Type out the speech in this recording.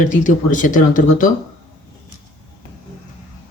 দ্বিতীয় পরিচ্ছেদের অন্তর্গত।